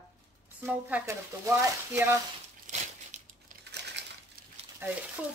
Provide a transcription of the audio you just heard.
Small packet of the white here, a full